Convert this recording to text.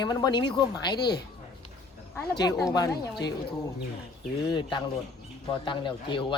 มันบ่นี่มีความหมายดิ JO1 JO2 เออตั้งรถพอตั้งแล้ว JO1.